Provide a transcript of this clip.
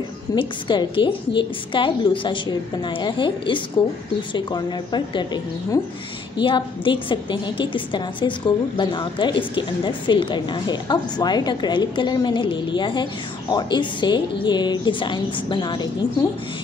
Mix करके ये sky blue सा शेड बनाया है, इसको दूसरे कॉर्नर पर कर रही हूँ। ये आप देख सकते हैं कि किस तरह से इसको बनाकर इसके अंदर फिल करना है। अब white acrylic colour मैंने ले लिया है और इससे ये डिज़ाइंस बना रही हूँ।